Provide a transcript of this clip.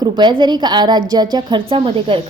रुपया जरी राज्याच्या खर्चामध्ये.